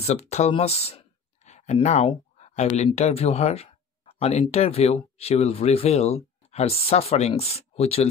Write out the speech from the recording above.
Exophthalmos, and now I will interview her. On interview, she will reveal her sufferings, which will